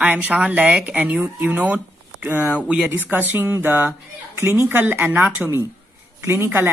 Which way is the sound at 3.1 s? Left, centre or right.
Right.